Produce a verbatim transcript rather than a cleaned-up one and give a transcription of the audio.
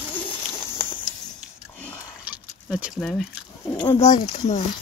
अच्छे बनाए हुए। बहुत अच्छा।